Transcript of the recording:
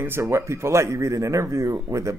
Or what people like. You read an interview with a